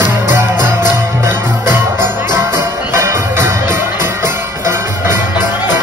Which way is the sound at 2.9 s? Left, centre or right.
Right.